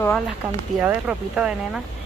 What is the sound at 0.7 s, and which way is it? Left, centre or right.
Speech, centre.